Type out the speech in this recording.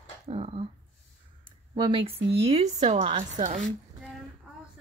Aw. What makes you so awesome? That I'm awesome.